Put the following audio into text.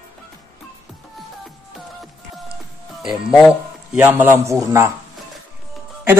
E mo jammela a 'nfurnà. Ed